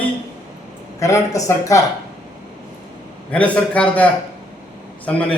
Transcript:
ಕರ್ನಾಟಕ ಸರ್ಕಾರ, ಘನ ಸರ್ಕಾರದ ಸನ್ಮಾನ್ಯ.